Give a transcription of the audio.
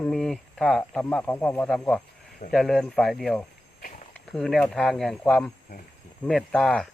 มีถ้าธรรมะของพ่อหมอธรรมก็เจริญฝ่ายเดียว คือแนวทางแห่งความ เมตตา